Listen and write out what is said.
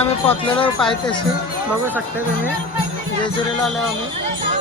आम्ही पोचलेलो पायथ्याशी, बघू शकता तुम्ही. जेजुरीला आलो आम्ही.